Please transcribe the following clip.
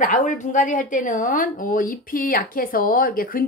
라울 분갈이 할 때는 잎이 약해서 이렇게.